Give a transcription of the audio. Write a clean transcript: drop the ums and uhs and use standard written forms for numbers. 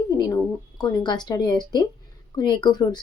నేను కొంచెం కస్టర్డ్ చేస్తే కొంచెం ఎక్కువ ఫ్రూట్స్.